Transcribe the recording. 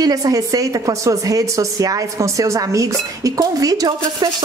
Essa receita com as suas redes sociais, com seus amigos e convide outras pessoas.